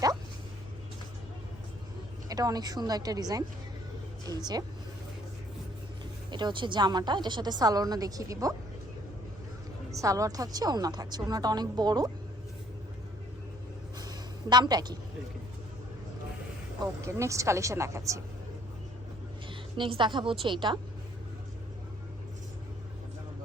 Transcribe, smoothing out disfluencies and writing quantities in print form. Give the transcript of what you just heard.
এটা অনেক সুন্দর একটা ডিজাইন। এই যে এটা হচ্ছে জামাটা, এটার সাথে সালোয়ার দেখিয়ে দিব। সালোয়ার থাকছে, ওড়না থাকছে। ওড়নাটা অনেক বড়। দামটা কি? ওকে, নেক্সট কালেকশন দেখাচ্ছি। নেক্সট দেখাবো হচ্ছে এটা।